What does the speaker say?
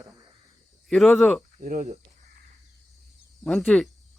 ఈరోజు మంచి.